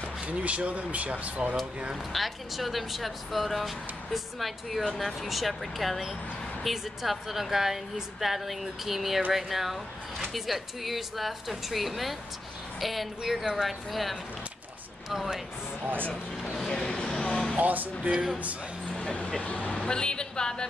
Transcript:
Can you show them Shep's photo again? I can show them Shep's photo. This is my 2-year-old nephew, Shepard Kelly. He's a tough little guy, and he's battling leukemia right now. He's got 2 years left of treatment, and we are going to ride for him. Awesome. Always. Awesome. Awesome dudes. We're leaving Bob.